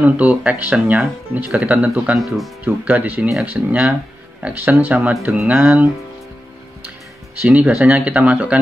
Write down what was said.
Untuk actionnya ini juga kita tentukan juga di sini actionnya. Action sama dengan sini biasanya kita masukkan.